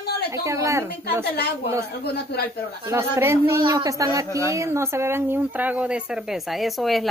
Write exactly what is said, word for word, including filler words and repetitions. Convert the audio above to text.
Hay que hablar. A mí me encanta los, el agua, los, algo natural, pero la los tres niños que están aquí no se beben ni un trago de cerveza. Eso es la